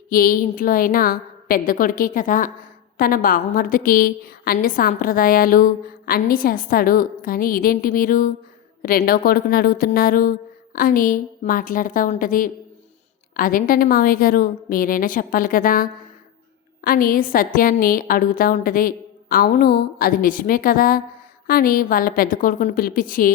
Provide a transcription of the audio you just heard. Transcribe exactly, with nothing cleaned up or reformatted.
ఏ ఇంట్లో అయినా పెద్ద కొడుకే కదా, తన బావమరిదికి అన్ని సాంప్రదాయాలు అన్నీ చేస్తాడు. కానీ ఇదేంటి మీరు రెండవ కొడుకుని అడుగుతున్నారు అని మాట్లాడుతూ ఉంటుంది. అదేంటండి మామయ్య గారు, మీరైనా చెప్పాలి కదా అని సత్యాన్ని అడుగుతూ ఉంటుంది. అవును అది నిజమే కదా అని వాళ్ళ పెద్ద కొడుకుని పిలిపించి.